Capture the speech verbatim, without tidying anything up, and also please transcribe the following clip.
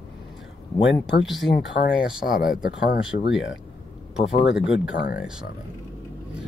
When purchasing carne asada at the carniceria, prefer the good carne asada.